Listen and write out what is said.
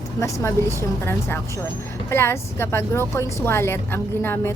Mas mabilis yung transaction. Plus, kapag Rocoins wallet ang ginamit